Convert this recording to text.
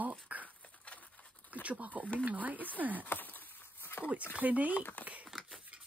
Good job I've got a ring light, isn't it? Oh, it's Clinique.